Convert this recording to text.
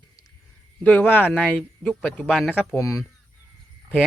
ด้วยว่าในยุคปัจจุบันนะครับผม